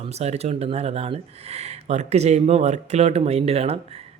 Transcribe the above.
സംസാരിച്ചുകൊണ്ടിരുന്നാൽ അതാണ്. വർക്ക് ചെയ്യുമ്പോൾ വർക്കിലോട്ട് മൈൻഡ് വേണം.